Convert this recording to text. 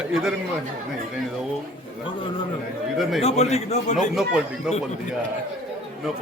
इधर नहीं, नहीं, वो इधर नहीं. No politics, no politics. No politics, no politics, no.